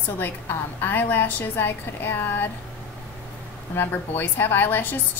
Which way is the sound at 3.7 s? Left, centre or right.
Left.